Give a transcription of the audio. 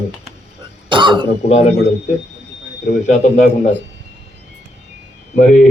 చెప్పిన కులాల మీద వస్తే 20% దాకా ఉన్నారు. మరి.